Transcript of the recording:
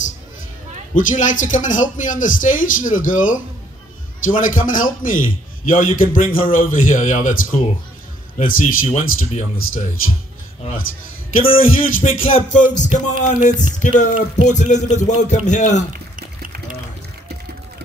Would you like to come and help me on the stage, little girl? Do you want to come and help me? Yeah, you can bring her over here. Yeah, that's cool. Let's see if she wants to be on the stage. All right. Give her a huge big clap, folks. Come on, let's give her a Port Elizabeth welcome here. All right.